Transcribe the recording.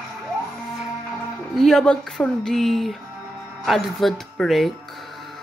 We are back from the advert break.